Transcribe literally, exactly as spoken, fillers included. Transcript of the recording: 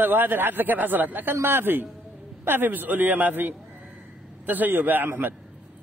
وهذه الحادثة كيف حصلت، لكن ما في ما في مسؤولية، ما في تسيب يا عم أحمد.